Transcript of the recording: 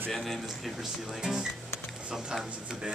Band name is Paper Ceilings. Sometimes it's a band.